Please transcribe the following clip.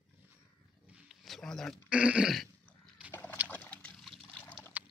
سوہݨا داݨا۔